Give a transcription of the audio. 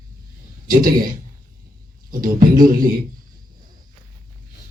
ಜೊತೆಗೆ ಒಂದು ಬೆಂಗಳೂರಲ್ಲಿ.